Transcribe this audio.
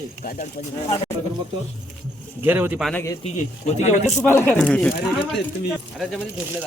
घे रे होती पाण्या घे, ती घे होती घे होती. तुम्हाला. अरे, त्याच्यामध्ये झोपले.